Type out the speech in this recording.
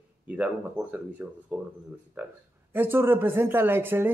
y dar un mejor servicio a nuestros jóvenes universitarios. Esto representa la excelencia.